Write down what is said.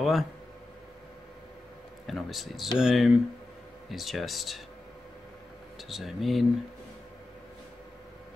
And obviously zoom is just to zoom in.